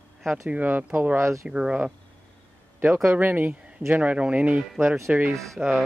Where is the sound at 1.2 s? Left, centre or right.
Right.